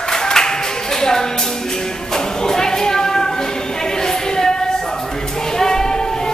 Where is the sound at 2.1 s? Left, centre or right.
Centre.